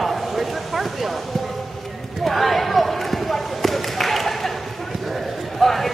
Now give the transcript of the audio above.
Where's your cartwheel?